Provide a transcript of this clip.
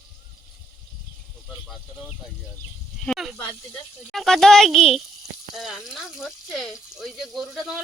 বাচ্চারাও তাকিয়ে আছে। কত হয় কি? রান্না হচ্ছে, ওই যে গরুটা তোমার।